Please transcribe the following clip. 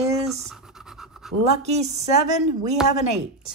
Is lucky 7. We have an 8.